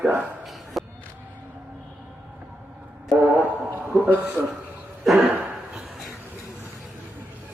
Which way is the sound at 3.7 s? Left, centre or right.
Right.